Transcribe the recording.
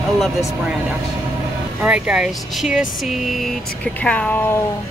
I love this brand, actually. All right, guys, chia seed, cacao.